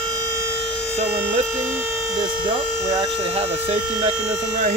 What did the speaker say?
So when lifting this dump, we actually have a safety mechanism right